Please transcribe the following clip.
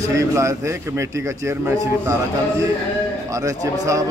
तशरीफ लाए थे। कमेटी का चेयरमैन श्री ताराचंद जी, RS Chib साहब।